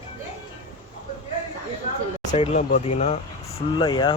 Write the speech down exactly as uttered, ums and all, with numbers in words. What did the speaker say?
சைடெலாம் பார்த்தீங்கன்னா ஃபுல்லாக ஏ.